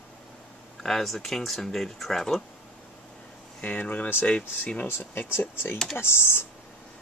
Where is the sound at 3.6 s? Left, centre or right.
Left.